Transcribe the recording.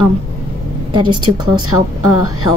That is too close. Help, help.